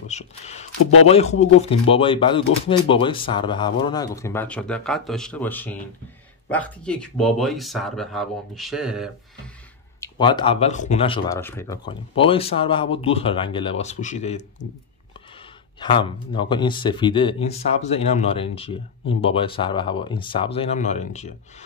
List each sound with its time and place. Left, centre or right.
0.1 s a sound: left
1.0 s speech: centre
9.9 s speech: centre
15.8 s speech: centre